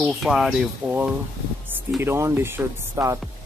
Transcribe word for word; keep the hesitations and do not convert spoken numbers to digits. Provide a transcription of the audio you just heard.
So far they've all stayed on. They should start.